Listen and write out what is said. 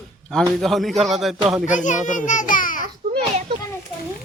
আমি যখনই করবা তাই তখনই খালি নড়াচড়া বেশি করে। তুমি এত কেন?